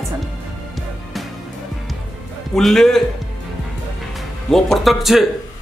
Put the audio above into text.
छन्। उसले म प्रत्यक्ष।